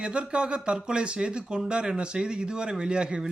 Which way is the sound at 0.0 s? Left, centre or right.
Right.